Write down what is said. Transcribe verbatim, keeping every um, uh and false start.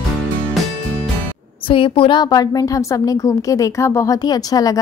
सो, ये पूरा अपार्टमेंट हम सब ने घूम के देखा, बहुत ही अच्छा लगा।